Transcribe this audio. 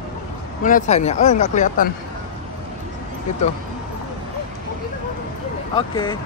Mana signnya? Oh, nggak kelihatan. Itu. Oke.